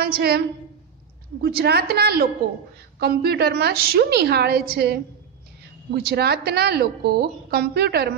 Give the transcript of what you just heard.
છે. ગુજરાતના લોકો કમ્પ્યુટરમાં શું નિહાળે છે? ગુજરાતના લોકો કમ્પ્યુટરમાં.